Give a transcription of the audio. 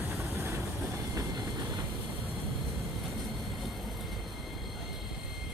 (no speech)